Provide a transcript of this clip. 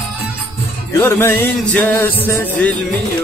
Görmeyince sezilmiyor.